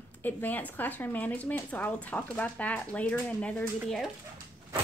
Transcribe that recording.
Advanced Classroom Management, so I will talk about that later in another video.